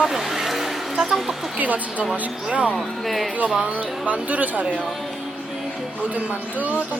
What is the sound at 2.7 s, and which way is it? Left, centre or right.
Speech, centre.